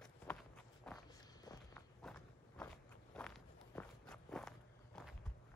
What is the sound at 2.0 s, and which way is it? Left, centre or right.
Walk, centre.